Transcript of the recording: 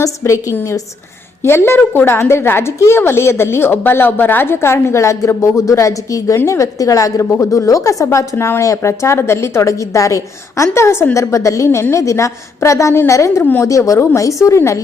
Breaking news. ಎಲ್ಲರೂ ಕೂಡ ಅಂದರೆ ರಾಜಕೀಯ ವಲಯದಲ್ಲಿ ಒಬ್ಬಲ್ಲ ಒಬ್ಬ ರಾಜಕಾರಣಿಗಳಾಗಿರಬಹುದು, ರಾಜಕೀಯ ಗಣ್ಯ ವ್ಯಕ್ತಿಗಳಾಗಿರಬಹುದು, ಲೋಕಸಭಾ ಚುನಾವಣೆಯ ಪ್ರಚಾರದಲ್ಲಿ ತೊಡಗಿದ್ದಾರೆ. ಅಂತಹ ಸಂದರ್ಭದಲ್ಲಿ ನಿನ್ನೆ ದಿನ ಪ್ರಧಾನಿ ನರೇಂದ್ರ ಮೋದಿ ಅವರು ಮೈಸೂರಿನಲ್ಲಿ.